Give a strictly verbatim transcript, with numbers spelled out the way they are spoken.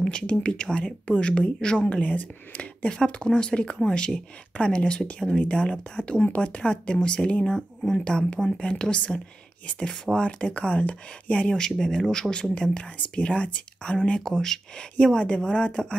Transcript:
Din picioare, bâșbâi, jonglez. De fapt, cu nasorii cămășii, clamele sutienului de alăptat, un pătrat de muselină, un tampon pentru sân. Este foarte cald, iar eu și bebelușul suntem transpirați, alunecoși. E o adevărată.